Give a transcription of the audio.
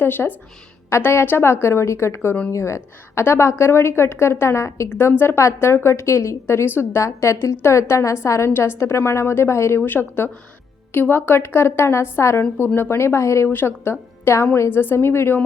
तशाच. आता याच्या बाकरवडी कट करून घेऊयात. आता बाकरवडी कट करताना एकदम जर पातळ कट केली तरीसुद्धा त्यातील तळताना सारण जास्त प्रमाणामध्ये बाहेर येऊ शकतं किंवा कट करताना सारण पूर्णपणे बाहेर येऊ शकतं. त्यामुळे जसं मी व्हिडिओ.